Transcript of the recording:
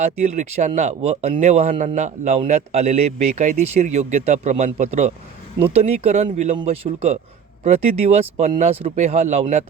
आतील रिक्षांना व अन्य वाहनांना लावण्यात आलेले बेकायदेशीर योग्यता प्रमाणपत्र नूतनीकरण विलंब शुल्क प्रतिदिवस 50 रुपये हा लावण्यात.